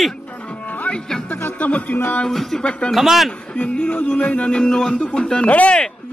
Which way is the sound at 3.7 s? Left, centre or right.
Left.